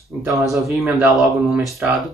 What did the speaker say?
Então resolvi emendar logo num mestrado.